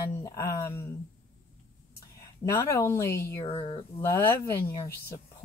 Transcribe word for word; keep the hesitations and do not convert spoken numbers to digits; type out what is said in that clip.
um, not only your love and your support.